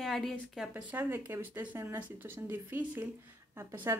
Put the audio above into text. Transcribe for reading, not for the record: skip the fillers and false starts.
Aries, que a pesar de que estés en una situación difícil, a pesar